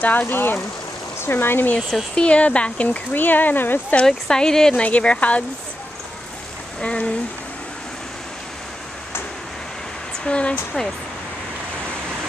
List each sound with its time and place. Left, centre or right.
0.0 s speech: left
2.1 s speech: left
3.2 s speech: left
4.0 s speech: centre
4.7 s speech: left
6.8 s speech: left
10.2 s speech: left